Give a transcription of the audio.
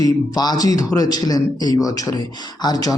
বাজি ধরেছিলেন এই বছরে। আর।